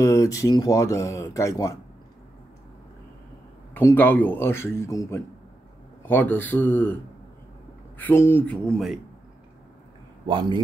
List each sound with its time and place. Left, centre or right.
0.0 s speech: centre
3.7 s speech: centre
8.0 s speech: centre
10.2 s a man's voice: centre